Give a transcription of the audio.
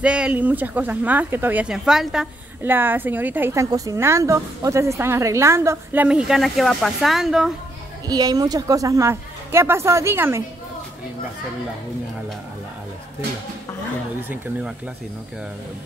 Y muchas cosas más que todavía hacen falta. Las señoritas ahí están cocinando, otras se están arreglando, la mexicana que va pasando y hay muchas cosas más. ¿Qué pasó? Dígame. Va a hacer las uñas a la Estela. Como dicen que no iba a clase y no que